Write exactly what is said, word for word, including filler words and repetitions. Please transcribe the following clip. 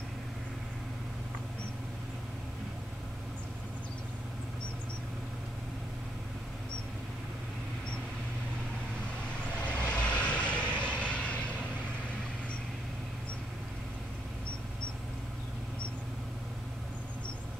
(no speech)